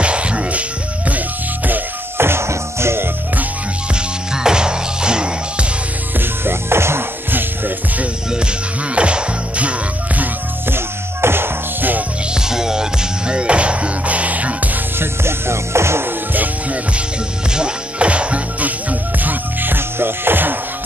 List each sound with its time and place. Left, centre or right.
0.0 s music: right
2.1 s music: right
4.4 s music: centre
6.1 s music: right
7.2 s music: right
8.9 s music: right
10.7 s music: right
12.4 s music: centre; by 14.7 s right
15.0 s music: right
17.6 s music: right